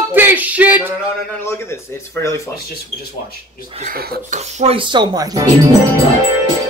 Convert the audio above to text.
This shit! No, no, no, no, no, look at this. It's fairly funny. Just watch. Just go close. Christ almighty. In the butt.